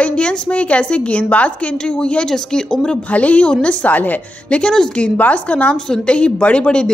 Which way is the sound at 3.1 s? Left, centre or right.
Left.